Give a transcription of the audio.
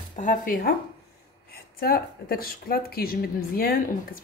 نحطها فيها حتى داك الشوكولاط كيجمد مزيان وما.